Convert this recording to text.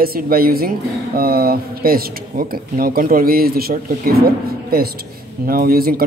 It by using paste. Okay, now Control V is the shortcut key for paste. Now using